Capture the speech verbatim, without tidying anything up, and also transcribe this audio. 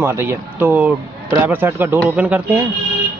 मार रही है। तो ड्राइवर साइड का डोर ओपन करते हैं।